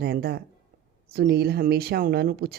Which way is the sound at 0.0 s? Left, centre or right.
Right.